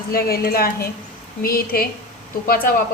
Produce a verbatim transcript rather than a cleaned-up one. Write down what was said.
भाजल्या गेलेला आहे. मी इथे तुपाचा वापर.